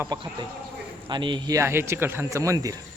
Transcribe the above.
आपा खातंय. आणि हे आहे चिकलठाणचं मंदिर.